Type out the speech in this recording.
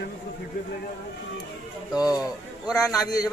তো ওরা নামিয়েছে।